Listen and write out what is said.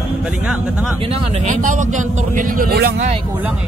Galing nga, ang ganda nga. Yun ang ano, Ang tawag dyan, tornilyo. Kulang nga eh, kulang eh.